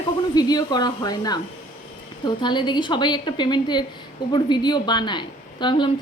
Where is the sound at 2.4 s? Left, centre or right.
Centre.